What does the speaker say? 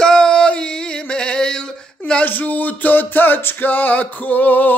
E-mail na žuto.com.